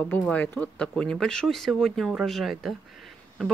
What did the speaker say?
Бывает вот такой небольшой сегодня урожай, да.